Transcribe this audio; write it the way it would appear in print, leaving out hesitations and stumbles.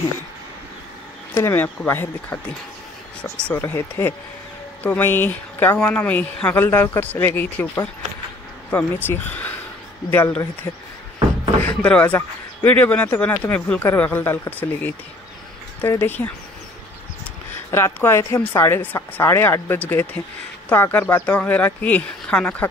चलिए मैं आपको बाहर दिखाती हूँ। सब सो रहे थे तो मैं क्या हुआ ना, मैं अगल डाल कर चले गई थी ऊपर, तो अम्मी चीख डाल रहे थे दरवाज़ा। वीडियो बनाते बनाते मैं भूल कर अगल डाल कर चली गई थी। तो ये देखिए रात को आए थे हम, 8:30 बज गए थे। तो आकर बातें वगैरह की, खाना खा।